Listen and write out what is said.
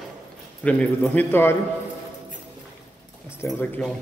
Primeiro dormitório. Nós temos aqui um